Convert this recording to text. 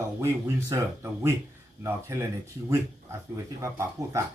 ဝ့ၢ် Windsor တဝ့ၢ် ခဲလၢာ်န့ၣ်ခံဝ့ၢ် အသုဝဲသ့ၣ်တဖၣ်ပာ်ဖှိၣ်သး